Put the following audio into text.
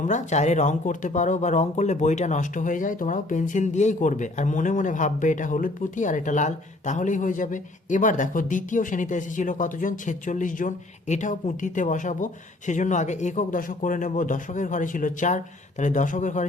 তোমরা চাইলে রং করতে পারো, বা রং করলে বইটা নষ্ট হয়ে যায়, তোমরাও পেন্সিল দিয়েই করবে আর মনে মনে ভাববে এটা হলুদ পুঁথি আর এটা লাল, তাহলেই হয়ে যাবে। এবার দেখো দ্বিতীয় শ্রেণীতে এসেছিল কতজন? 46 জন। এটাও পুঁথিতে বসাবো, সেজন্য আগে একক দশক করে নেব। দশকের ঘরে ছিল 4, তাহলে দশকের ঘরে